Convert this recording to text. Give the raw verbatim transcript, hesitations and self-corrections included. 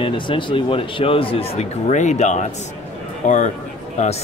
And essentially what it shows is the gray dots are uh,